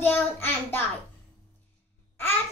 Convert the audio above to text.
Down and die. At